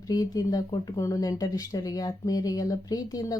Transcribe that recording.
ಪ್ರೀತಿಯಿಂದ ಕೊಟ್ಕೊಂಡು ನೆಂಟರಿಷ್ಟರಿಗೆ, ಆತ್ಮೀಯರಿಗೆಲ್ಲ ಪ್ರೀತಿಯಿಂದ.